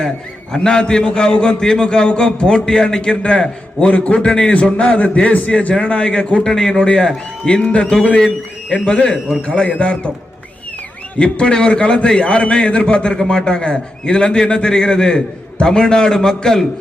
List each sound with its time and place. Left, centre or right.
0.5 s a man's voice: centre
9.2 s a man's voice: centre
9.6 s a man's voice: left
11.2 s a man's voice: left